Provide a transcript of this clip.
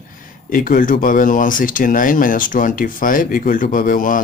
Equal to পাবেন 169 minus 25 equal to পাবে।